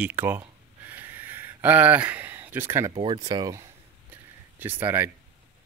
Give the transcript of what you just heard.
Just kind of bored, so just thought I'd